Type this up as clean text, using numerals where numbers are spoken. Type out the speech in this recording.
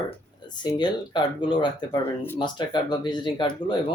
Single কার্ডগুলো রাখতে পারবেন, মাস্টার কার্ড বা ভিজিটিং কার্ডগুলো এবং।